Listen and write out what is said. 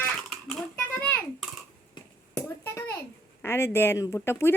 ভুট্টা খাবেন? ভুট্টা খাবেন? আরে দেন, ভুট্টা পুইরা।